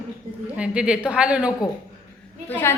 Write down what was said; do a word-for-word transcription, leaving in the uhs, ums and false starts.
नाही दीदी, तू हालू नको, तू शांत.